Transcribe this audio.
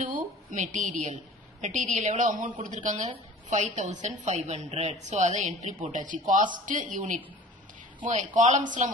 To material. Material எவ்வளோ amount கொடுத்துருக்காங்க? 5500. So அதை என்ட்ரி போட்டாச்சு. Cost unit காலம்ஸ்லாம்.